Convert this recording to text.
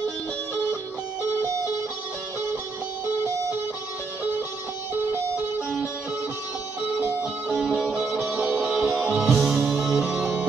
(no speech)